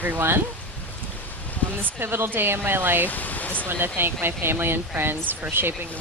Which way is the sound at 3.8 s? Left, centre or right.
Right.